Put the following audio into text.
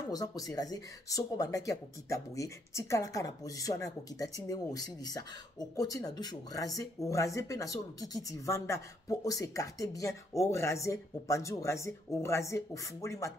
Oza kose raser, soki obandaki ya kokita boye, tikalaka na position wana ya kokita ti ndenge osilisa. Okoti na douche, oraser, oraser mpe na so oluki kiti, vanda mpo os'écarter bien, oraser mopanzi, oraser, oraser, ofungoli.